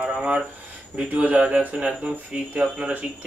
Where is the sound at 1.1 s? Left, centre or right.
Right.